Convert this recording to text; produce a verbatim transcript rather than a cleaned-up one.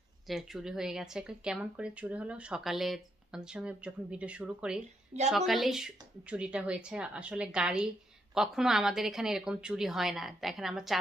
যে চুরি হয়ে গেছে। কেমন করে চুরি হলো? সকালে আমাদের সঙ্গে যখন ভিডিও শুরু করি, সকালেই চুরিটা হয়েছে। আসলে গাড়ি কখনো আমাদের এখানে এরকম চুরি হয় না। দেখেন আমরা।